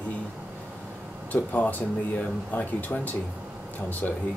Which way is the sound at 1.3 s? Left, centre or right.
Left.